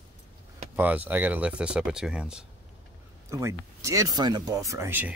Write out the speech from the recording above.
Pause. I gotta lift this up with two hands. Oh, I did find a ball for Aishe.